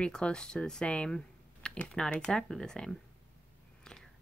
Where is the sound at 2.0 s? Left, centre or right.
Centre.